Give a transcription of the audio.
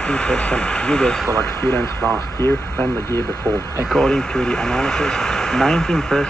19% fewer Slovak students last year than the year before. According to the analysis, 19%